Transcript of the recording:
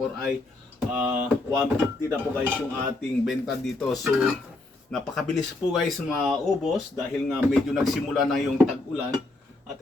Ay 150 na po guys yung ating benta dito. So napakabilis po guys maubos dahil nga medyo nagsimula na yung tag-ulan. At